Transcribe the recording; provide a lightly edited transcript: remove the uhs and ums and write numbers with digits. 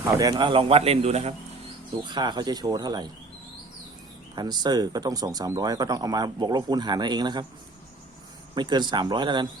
ขาวแดงลองวัดเล่นดูนะครับ ดูค่าเขาจะโชว์เท่าไหร่ pulser ก็ต้อง200-300ก็ต้องเอามาบวกลบคูณหารนั่นเองนะครับ ไม่เกิน300แล้วกัน